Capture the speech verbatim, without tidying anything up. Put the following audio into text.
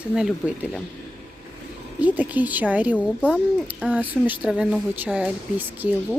Це на любителя. І такий чай Ріоба, суміш трав'яного чаю "Альпійський луг".